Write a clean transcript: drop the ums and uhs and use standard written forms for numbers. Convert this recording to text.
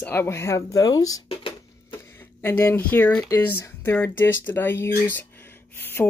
I will have those. And then here is their dish that I use for.